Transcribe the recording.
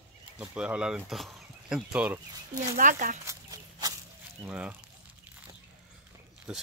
No puedes hablar en toro. Ni en vaca. No.